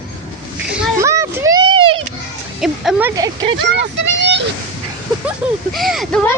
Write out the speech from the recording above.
Матвій! І ми кричимо. Давай.